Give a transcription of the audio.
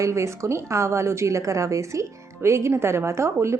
Oil వేసుకుని ఆవాలు, జీలకర్ర వేసి వేగిన తర్వాత ఉల్లి.